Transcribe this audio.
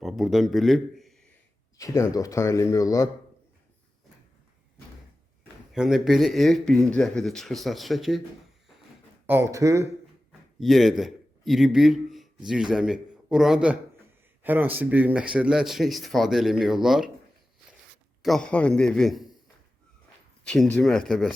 Bax, buradan bölüb iki dənə də otaq eləmək olar. Yəni belə ev birinci dəfədə çıxır satışa ki, altı yenə də iri bir zirzəmi. Oranı da hər hansı bir məqsədlər üçün istifadə eləmək olar. Qalxaq indi evin ikinci mərtəbəsinə.